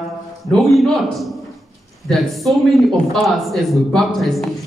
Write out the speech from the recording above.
Know ye not that so many of us as were baptized into